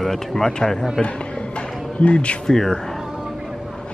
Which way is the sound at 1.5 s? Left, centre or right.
Left.